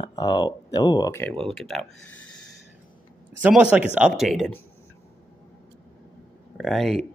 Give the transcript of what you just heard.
Oh, okay. Well, look at that. It's almost like it's updated. Right.